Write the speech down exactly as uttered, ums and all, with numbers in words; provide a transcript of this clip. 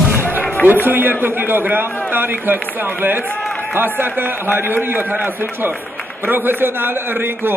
ութսուներկու կիլոգրամ, տարիքը քսանվեց, հասակը հարյուր յոթանասունչորս, պրոֆեսիոնալ ռինգում։